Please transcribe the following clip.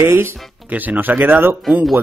Veis que se nos ha quedado un hueco.